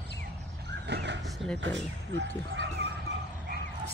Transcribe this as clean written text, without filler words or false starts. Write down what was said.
It's a little video.